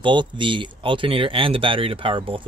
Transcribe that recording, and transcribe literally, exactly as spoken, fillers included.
Both the alternator and the battery to power both.